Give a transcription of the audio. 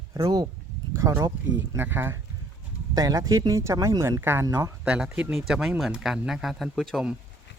รูปเคารพอีกนะคะ แต่ละทิศนี้จะไม่เหมือนกันเนาะแต่ละทิศนี้จะไม่เหมือนกันนะคะ ท่านผู้ชม